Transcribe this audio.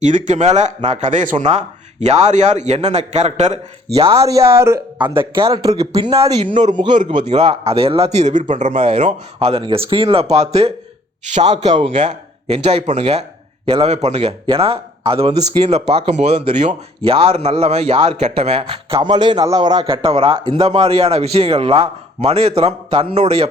இதுக்கு மேலே நான் கதையை சொன்னால் யார் யார் என்னென்ன கேரக்டர், யார் யார் அந்த கேரக்டருக்கு பின்னாடி இன்னொரு முகம் இருக்குது பார்த்தீங்களா, அதை எல்லாத்தையும் ரிவீல் பண்ணுற மாதிரி ஆயிரும். அதை நீங்கள் ஸ்க்ரீனில் பார்த்து ஷாக் ஆகுங்க, என்ஜாய் பண்ணுங்கள், எல்லாமே பண்ணுங்கள். ஏன்னா அது வந்து ஸ்க்ரீனில் பார்க்கும்போது தான் தெரியும் யார் நல்லவன் யார் கெட்டவன், கமலே நல்லவரா கெட்டவரா, இந்த மாதிரியான விஷயங்கள்லாம் மணிரத்னம் தன்னுடைய